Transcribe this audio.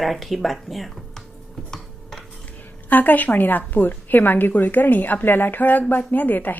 मराठी बातम्या. आकाशवाणी नागपूर. हेमांगी कुलकर्णी आपल्याला ठळक बातम्या देत आहे.